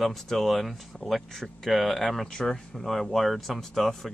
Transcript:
I'm still an electric amateur. You know, I wired some stuff. I